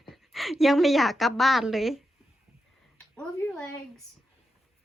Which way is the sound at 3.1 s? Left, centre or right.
Centre.